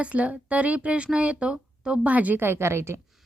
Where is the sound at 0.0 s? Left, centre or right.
Right.